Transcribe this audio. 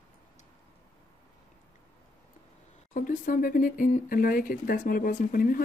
خب دوستان ببینید این لایه که دستمال باز می‌کنیم.